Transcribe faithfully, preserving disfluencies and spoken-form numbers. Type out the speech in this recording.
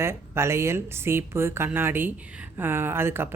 வளையல், சீப்பு, கண்ணாடி, அதுக்கப்புறம்.